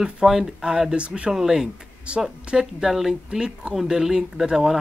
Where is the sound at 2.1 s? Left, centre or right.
Right.